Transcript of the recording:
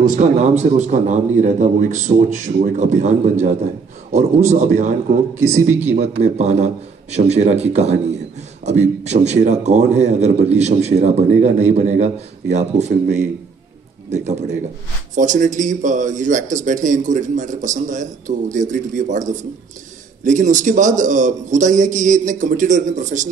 उसका नाम सिर्फ उसका नाम नहीं रहता, वो एक सोच, वो एक अभियान बन जाता है और उस अभियान को किसी भी कीमत में पाना शमशेरा की कहानी है। अभी शमशेरा कौन है, अगर बली शमशेरा बनेगा नहीं बनेगा, ये आपको फिल्म में ही देखना पड़ेगा। फॉर्चुनेटली ये जो एक्टर्स बैठे हैं इनको रिटन मैटर पसंद आया तो they agree to be a part of the film. लेकिन उसके बाद होता ही है कि ये इतने कमिटेड और इतने प्रोफेशनल।